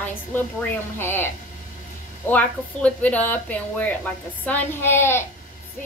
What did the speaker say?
Nice little brim hat. Or I could flip it up and wear it like a sun hat.